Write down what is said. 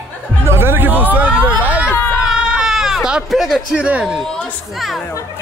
Tá vendo que funciona de verdade? Tá pega, Tirene. Desculpa, Léo.